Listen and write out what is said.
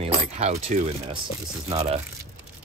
Like how-to in this. This is not a